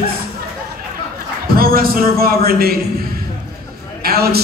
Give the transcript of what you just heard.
Pro Wrestling Revolver in Dayton. Alex.